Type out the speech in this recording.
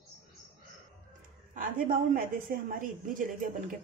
आधे बाउल मैदे से हमारी इतनी जलेबियाँ बनके।